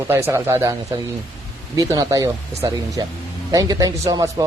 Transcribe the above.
Tayo sa kalsada hanggang sa naging dito na tayo sa sariling shop. Thank you so much po.